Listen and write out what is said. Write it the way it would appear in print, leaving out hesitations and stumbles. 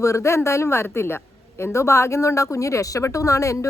വെറുതെ എന്തായാലും വരത്തില്ല. എന്തോ ഭാഗ്യം കൊണ്ട് ആ കുഞ്ഞ് രക്ഷപ്പെട്ടു എന്നാണ് എന്റെ.